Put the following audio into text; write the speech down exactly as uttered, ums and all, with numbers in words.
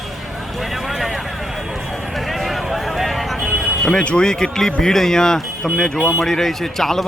તમે જોઈ કેટલી ભીડ અહીંયા તમને જોવા મળી રહી છે. ચાલવા.